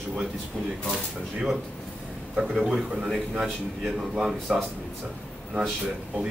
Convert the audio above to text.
Voditi ispunjen i kvalitetan život. Tako da je Urihol na neki način jedna od glavnih sastavnica naše politike.